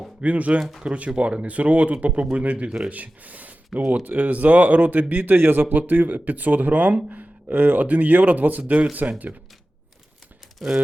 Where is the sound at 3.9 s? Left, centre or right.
Right.